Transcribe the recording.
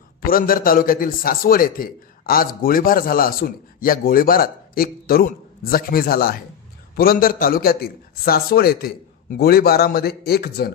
पुरंदर तालुक्यातील सासवड येथे आज गोळीबार झाला असून या गोळीबारात एक तरुण जखमी झाला आहे. पुरंदर तालुक्यातील सासवड येथे गोळीबारामध्ये एक जण.